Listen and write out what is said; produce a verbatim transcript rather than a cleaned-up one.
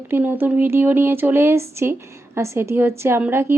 একটি নতুন ভিডিও নিয়ে চলে এসেছি, আর সেটি হচ্ছে আমরা কি।